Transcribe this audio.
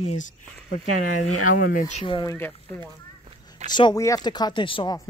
But then out of the elements, you only get 4. So we have to cut this off.